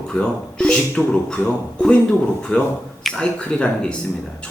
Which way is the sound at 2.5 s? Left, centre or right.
Centre.